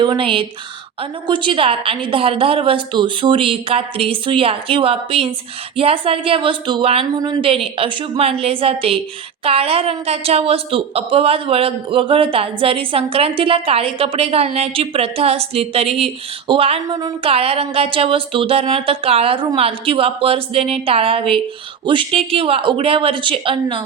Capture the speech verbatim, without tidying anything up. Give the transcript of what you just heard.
देऊ नयेत. अणकुचीदार आणि धारदार वस्तू, सुरी, कात्री, सुया किंवा पिन्स यासारख्या वस्तू वाण म्हणून देणे अशुभ मानले जाते. काळ्या रंगाच्या वस्तू अपवाद वळ वगळता जरी संक्रांतीला काळे कपडे घालण्याची प्रथा असली तरीही वाण म्हणून काळ्या रंगाच्या वस्तू, उदाहरणार्थ काळा रुमाल किंवा पर्स देणे टाळावे. उष्टे किंवा उघड्यावरचे अन्न.